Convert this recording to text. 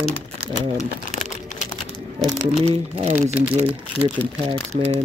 As for me, I always enjoy ripping packs, man.